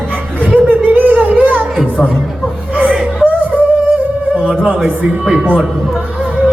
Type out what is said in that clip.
คิดแบบนี้ได้ยังไงเนี่ย ไอ้ฟัง พาร่างไอ้สิงห์ไปบ้าน